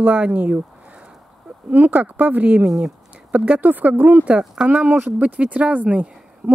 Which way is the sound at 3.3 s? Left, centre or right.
Right.